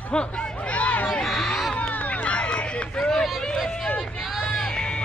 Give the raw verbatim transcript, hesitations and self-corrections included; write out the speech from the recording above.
Punt.